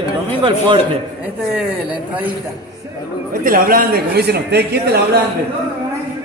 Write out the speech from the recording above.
El domingo el fuerte. Este es la entradita. Este es la blande, como dicen ustedes. ¿Quién es la blande?